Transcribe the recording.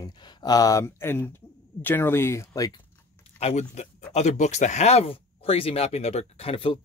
And generally, like, other books that have crazy mapping that are kind of